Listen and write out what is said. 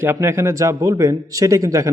আপনি এখানে যা বলবেন সেটাই কিন্তু এখানে।